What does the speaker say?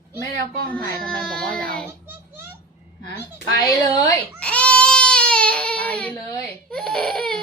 ไม่ได้เอากล้องถ่ายทำไมบอกว่าจะเอา ฮะ ไปเลย ไปเลย